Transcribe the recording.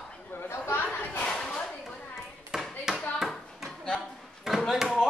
Đâu có, ở nhà nó mới đi bữa nay. Đi đi con. Nè, lấy.